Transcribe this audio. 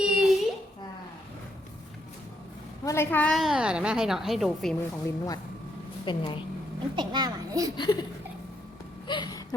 ใช่ นวดเลยค่ะเดี๋ยวแม่ให้น้องให้ดูฝีมือของลินนวด เป็นไง มันแต่งหน้ามาเลย